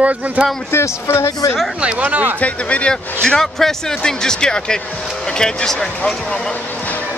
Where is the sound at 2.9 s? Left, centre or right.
Centre.